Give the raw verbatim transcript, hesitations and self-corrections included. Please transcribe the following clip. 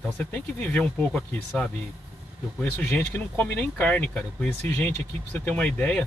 Então você tem que viver um pouco aqui, sabe? Eu conheço gente que não come nem carne, cara. Eu conheci gente aqui, pra você ter uma ideia,